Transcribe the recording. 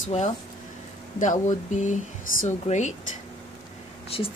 Well. That would be so great. She's